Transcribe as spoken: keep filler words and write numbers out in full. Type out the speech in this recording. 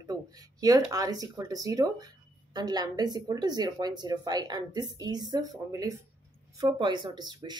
Two. Here R is equal to zero and lambda is equal to zero point zero five, and this is the formula for Poisson distribution.